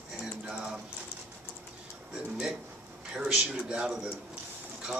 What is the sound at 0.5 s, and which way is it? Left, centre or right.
Speech, centre.